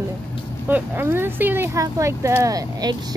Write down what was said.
But I'm gonna see if they have like the egg.